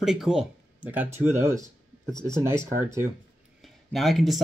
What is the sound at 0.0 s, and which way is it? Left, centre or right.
Speech, centre.